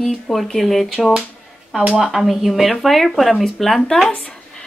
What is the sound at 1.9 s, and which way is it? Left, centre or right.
Speech, centre.